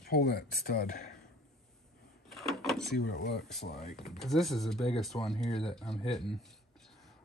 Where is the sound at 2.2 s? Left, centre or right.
Centre.